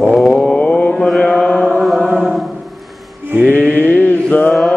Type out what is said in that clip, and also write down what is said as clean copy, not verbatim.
Умря и за.